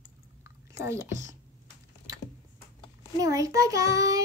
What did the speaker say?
So yes. Anyways, bye guys.